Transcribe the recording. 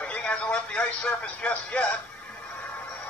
King hasn't left the ice surface just yet.